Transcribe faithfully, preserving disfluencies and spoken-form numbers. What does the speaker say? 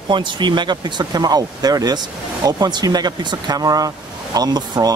point three megapixel camera. Oh, there it is. zero point three megapixel camera on the front.